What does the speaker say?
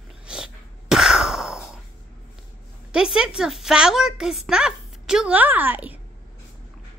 This is a firework, it's not July.